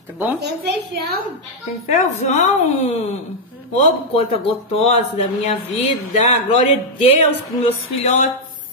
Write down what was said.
Tá bom? Tem feijão. Tem feijão. Ô, coisa gostosa da minha vida. Glória a Deus pros meus filhotes.